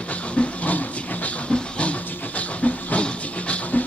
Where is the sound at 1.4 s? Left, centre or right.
Left.